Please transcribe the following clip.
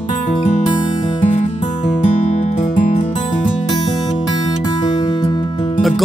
A